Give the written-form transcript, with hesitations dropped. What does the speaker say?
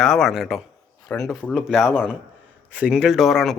പ്ലാവാണ് കേട്ടോ. Front full പ്ലാവാണ്. Single ഡോറാണ്.